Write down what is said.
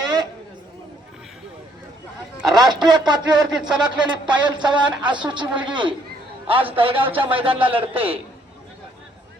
राष्ट्रीय पातळीवरती चमकलेली पायल चव्हाण, आसूची मुलगी, आज दहेगावच्या मैदानाला लढते.